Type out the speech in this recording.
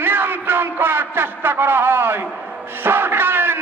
নিয়ন্ত্রণ করার চেষ্টা করা হয়, সরকারের।